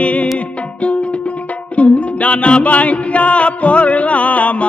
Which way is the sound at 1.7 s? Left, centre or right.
Left.